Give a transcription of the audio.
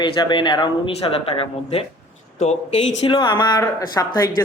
পেয়ে যাবেন অ্যারাউন্ড 19,000 টাকার মধ্যে। তো এই ছিল আমার সাপ্তাহিক যে।